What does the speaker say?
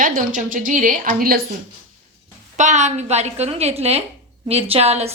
2 चमचे जिरे आणि लसूण. पहा, मी बारीक करून घेतले मिरच्या, लसूण.